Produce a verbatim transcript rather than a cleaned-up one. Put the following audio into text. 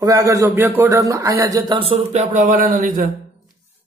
હવે આગળ જો બેંક ઓવરડ્રાફ્ટમાં અહીંયા જે ત્રણસો રૂપિયા આપણે હવાલાના લીધા.